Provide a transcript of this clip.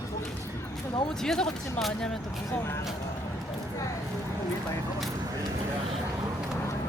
근데 너무 뒤에서 걷지 마. 왜냐면 또 무서우니까.